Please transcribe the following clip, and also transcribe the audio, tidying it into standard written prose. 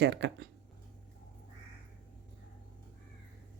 ചേർക്കാം.